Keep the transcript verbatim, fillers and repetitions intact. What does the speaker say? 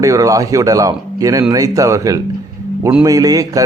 இவர்கள் ஆகிவிடலாம் என நினைத்த அவர்கள் உண்மையிலேயே.